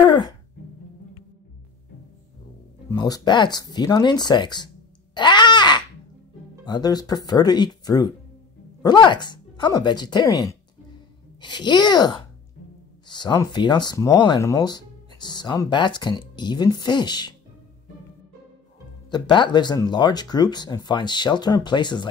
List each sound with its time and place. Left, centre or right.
0.0 s music: centre
2.9 s speech: centre
5.1 s a sound: centre
6.6 s speech: centre
19.0 s speech: centre